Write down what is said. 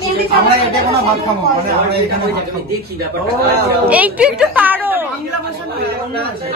আমরা এটা কোনো ভাত খাবো, মানে আমরা এখানে ভাত খাবো। দেখি ব্যাপারটা। একটু একটু পারো। বাংলা ভাষা না, অন্য ভাষা।